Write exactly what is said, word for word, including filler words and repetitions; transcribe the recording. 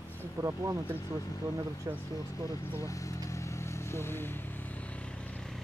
У параплана тридцать восемь километров в час его скорость была все время.